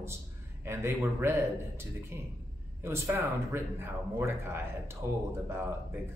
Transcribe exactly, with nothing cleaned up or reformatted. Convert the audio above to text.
And they were read to the king. It was found written how Mordecai had told about